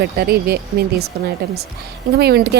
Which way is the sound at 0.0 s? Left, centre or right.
Right.